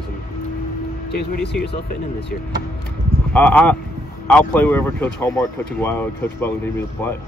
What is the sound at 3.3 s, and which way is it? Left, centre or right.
Speech, centre.